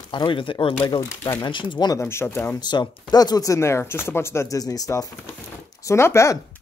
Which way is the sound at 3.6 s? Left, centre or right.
Left.